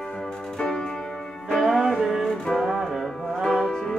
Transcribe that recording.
나를 바라봐주.